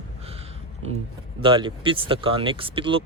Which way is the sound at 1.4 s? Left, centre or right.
Centre.